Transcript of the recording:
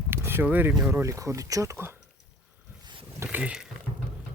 Все, вирівняв, ролик ходить чітко. Такий.